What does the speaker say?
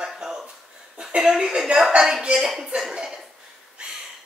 Help. I don't even know how to get into this.